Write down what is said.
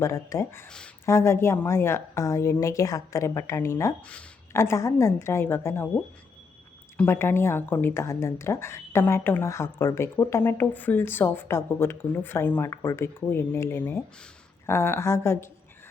ಬರುತ್ತೆ. ಹಾಗಾಗಿ ಅಮ್ಮ ಎಣ್ಣೆಗೆ ಹಾಕ್ತಾರೆ ಬಟಾಣಿನ. ಅದಾದ ನಂತರ ಇವಾಗ ನಾವು ಬಟಾಣಿ ಹಾಕ್ಕೊಂಡಿದ್ದಾದ ನಂತರ ಟೊಮ್ಯಾಟೊನ ಹಾಕ್ಕೊಳ್ಬೇಕು. Tomato full soft ಆಗೋವರೆಗೂ ಫ್ರೈ ಮಾಡ್ಕೊಳ್ಬೇಕು ಎಣ್ಣೆಲೇ. ಹಾಗಾಗಿ.